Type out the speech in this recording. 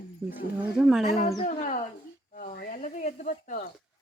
ಬಿಸಿಲು ಹೌದು, ಮಳೆ ಹೌದು. ಎಲ್ಲದೂ ಎದ್ದು ಬತ್ತು.